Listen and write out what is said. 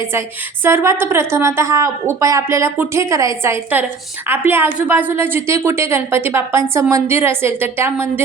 आहे. सर्वात प्रथम आता हा उपाय आपल्याला कुठे करायचा आहे, तर आपल्या आजूबाजूला जिथे कुठे गणपती बाप्पांचं मंदिर असेल तर त्या मंदिर.